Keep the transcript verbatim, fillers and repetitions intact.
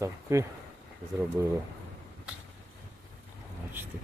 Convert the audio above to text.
Ставки зробили. Бачите.